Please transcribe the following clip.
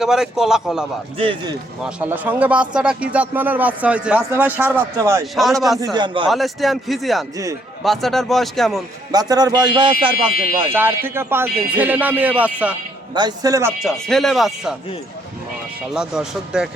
একেবারে কলা কলা বাট। জি জি। মাশাআল্লাহ। সঙ্গে বাচ্চাটা কি জাতমানের বাচ্চা হয়েছে? বাচ্চা ভাই ষাঁড় বাচ্চা ভাই। ষাঁড় বাচ্চা, ফিজিয়ান ভাই। Holstein Friesian. জি। বাচ্চাটার বয়স কেমন? বাচ্চাটার বয়স ভাই 4-5 দিন ভাই। 4 থেকে 5 দিন। ছেলে না মেয়ে বাচ্চা? ভাই ছেলে বাচ্চা। ছেলে বাচ্চা। জি। মাশাআল্লাহ। দর্শক দেখেন।